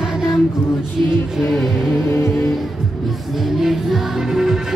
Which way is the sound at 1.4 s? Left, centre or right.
Centre.